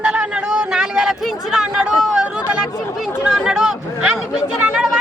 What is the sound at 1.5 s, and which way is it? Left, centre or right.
Chatter, centre.